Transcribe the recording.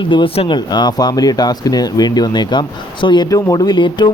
ദിവസങ്ങൾ ആ ഫാമിലി ടാസ്കിന് വേണ്ടി വന്നേക്കാം. സോ ഏറ്റവും ഒടുവിൽ ഏറ്റവും